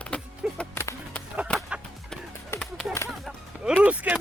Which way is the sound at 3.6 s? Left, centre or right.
Centre.